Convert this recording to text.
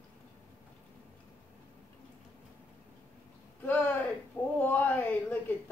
Good boy. Look at